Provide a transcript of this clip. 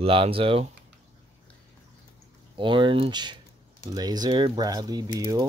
Lonzo. Orange Laser, Bradley Beal.